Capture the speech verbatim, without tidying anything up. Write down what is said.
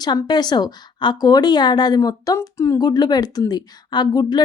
చంపేశావు. ఆ కోడి ఏడాది మొత్తం గుడ్లు పెడుతుంది. ఆ గుడ్లు.